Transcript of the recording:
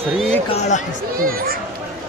Srikalahasti.